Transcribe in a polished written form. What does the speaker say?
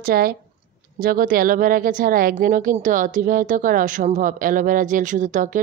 চায়। জগতে অ্যালোভেরাকে ছাড়া একদিনও কিন্তু অতিবাহিত করা অসম্ভব। Aloe vera gel শুধু ত্বকের